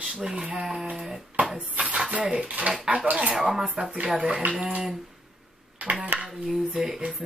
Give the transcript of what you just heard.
Actually had a stick. Like, I thought I had all my stuff together, and then when I go to use it, it's